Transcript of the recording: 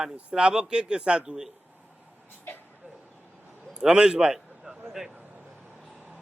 શ્રાવકે કે સાધુએ? રમેશભાઈ.